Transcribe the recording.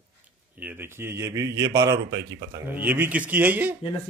ये देखिए, ये भी, ये 12 रुपए की पतंग है। ये भी किसकी है ये?